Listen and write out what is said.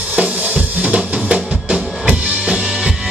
(no speech)